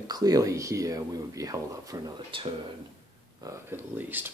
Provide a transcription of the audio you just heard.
Clearly here we would be held up for another turn at least.